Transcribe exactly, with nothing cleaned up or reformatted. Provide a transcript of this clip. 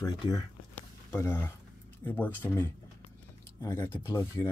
Right there, but uh, it works for me. And I got the plug here.